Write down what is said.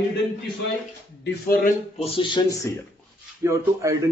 Identify different positions here. You have to identify.